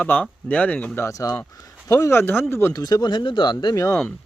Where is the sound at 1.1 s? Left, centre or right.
Left.